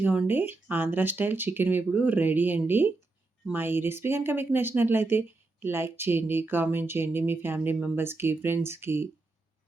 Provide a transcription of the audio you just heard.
ఉండే Andhra style chicken వేపుడు ready అండి. మా ఈ రెసిపీ కనుక మీకు నచ్చినట్లయితే లైక్ చేయండి, కామెంట్ చేయండి మీ ఫ్యామిలీ మెంబర్స్కి, ఫ్రెండ్స్కి.